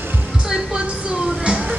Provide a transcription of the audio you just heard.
Soy pozzura.